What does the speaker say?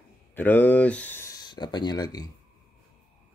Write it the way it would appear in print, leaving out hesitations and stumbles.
Terus apanya lagi?